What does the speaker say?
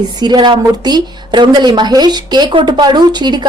Sriramamurthy, Rongali Mahesh, K Kotapadu, Cheedika.